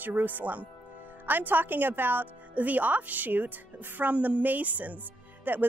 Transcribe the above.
Jerusalem. I'm talking about the offshoot from the Masons that